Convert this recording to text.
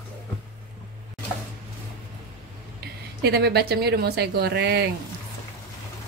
Ini tempe bacemnya udah mau saya goreng.